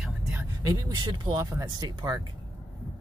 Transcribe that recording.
Coming down. Maybe we should pull off on that state park.